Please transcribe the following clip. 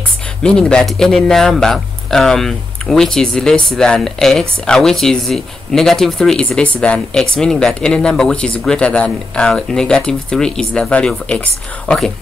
Meaning that any number which is less than x, which is negative 3 is less than x, meaning that any number which is greater than negative 3 is the value of x. Okay.